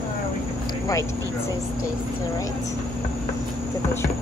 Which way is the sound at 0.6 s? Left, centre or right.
Centre.